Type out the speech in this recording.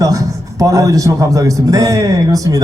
Follow 해주시면 감사하겠습니다. 네, 그렇습니다.